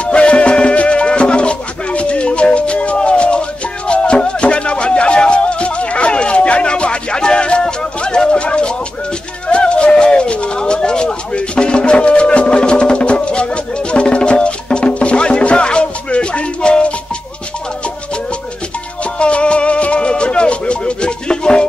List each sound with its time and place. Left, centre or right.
0.0 s music: left
9.5 s a sound: left
19.1 s music: left